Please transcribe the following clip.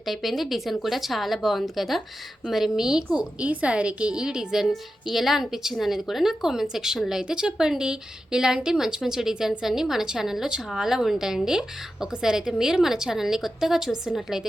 అయిపోయింది. డిజైన్ కూడా చాలా బాగుంది కదా. మరి మీకు ఈ శారీకి ఈ డిజైన్ ఎలా అనిపించింది అనేది కూడా నాకు కామెంట్ సెక్షన్లో అయితే చెప్పండి. ఇలాంటి మంచి మంచి డిజైన్స్ అన్నీ మన ఛానల్లో చాలా ఉంటాయండి. ఒకసారి అయితే మీరు మన ఛానల్ని కొత్తగా చూస్తున్నట్లయితే